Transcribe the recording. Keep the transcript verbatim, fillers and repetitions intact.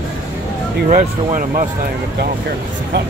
You can register to win a Mustang, but I don't care.